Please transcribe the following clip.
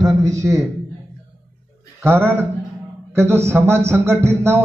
વિશે, કારણ કે જો સમાજ સંગઠિત ના હોય.